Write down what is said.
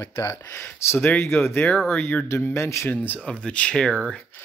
Like that. So there you go. There are your dimensions of the chair.